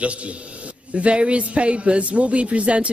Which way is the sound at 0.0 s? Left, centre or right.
Right.